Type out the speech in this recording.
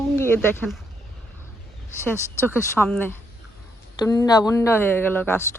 গিয়ে দেখেন শেষ চোখের সামনে টুন্ডা বুন্ডা হয়ে গেল গাছটা।